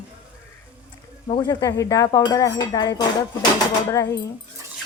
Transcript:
बघू शकता, ही डाळ पावडर आहे, डाळे पावडर, फुटाण्याची पावडर आहे ही.